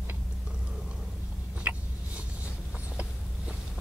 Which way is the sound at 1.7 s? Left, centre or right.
Right.